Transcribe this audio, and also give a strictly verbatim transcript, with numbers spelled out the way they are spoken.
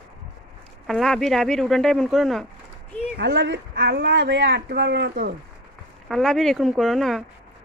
আল্লাহ আবির আবির উড়ানটা এমন করো না। আল্লাহ আল্লাহ ভাইয়া হাঁটতে পারবো না তো। আল্লাহ আবির এরকম করো না।